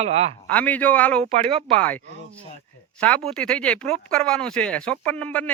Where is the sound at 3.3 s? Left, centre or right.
Centre.